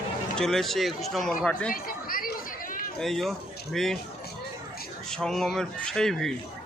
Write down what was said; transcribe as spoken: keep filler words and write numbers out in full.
চলে এসেছি একুশ নম্বর ঘাটে। এই যে ভিড়, সঙ্গমের সেই ভিড়।